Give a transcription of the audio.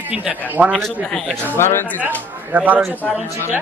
15 টাকা। 115 টাকা। 12 ইঞ্চি। এটা 12 ইঞ্চি। 12 ইঞ্চিটা।